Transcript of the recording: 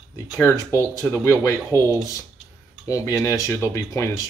The carriage bolt to the wheel weight holes won't be an issue. They'll be pointed